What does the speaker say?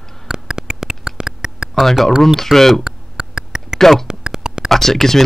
And I've got to run through. Go! That's it, gives me